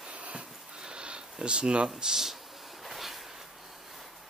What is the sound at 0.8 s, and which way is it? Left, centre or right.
Speech, right.